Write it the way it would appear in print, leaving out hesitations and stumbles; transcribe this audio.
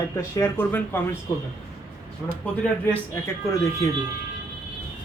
লাইভটা শেয়ার করবেন, কমেন্টস করবেন। আমরা প্রতিটা ড্রেস এক এক করে দেখিয়ে দেবো।